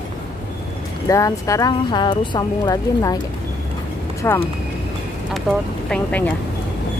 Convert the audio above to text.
Dan sekarang harus sambung lagi naik tram atau teng-teng ya.